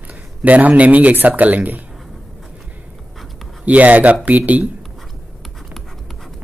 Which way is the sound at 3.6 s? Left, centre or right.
Right.